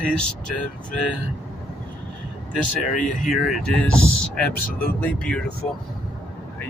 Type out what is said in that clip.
Taste of this area here. It is absolutely beautiful. I